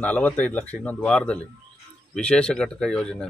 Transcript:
45 ಲಕ್ಷ ಇನ್ನೊಂದು ವಾರದಲ್ಲಿ ವಿಶೇಷ ಘಟಕ ಯೋಜನೆ.